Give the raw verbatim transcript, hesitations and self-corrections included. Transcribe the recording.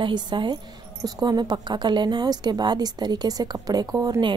हिस्सा है उसको हमें पक्का कर लेना है। उसके बाद इस तरीके से कपड़े को और नेट।